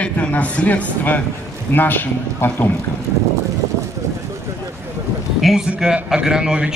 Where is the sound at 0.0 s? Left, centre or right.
Left.